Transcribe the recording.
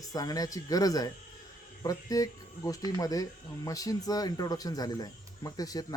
सांगण्याची गरज आहे. प्रत्येक गोष्टीमध्ये मशीनचं इंट्रोडक्शन झालेलं आहे. मग ते शेत.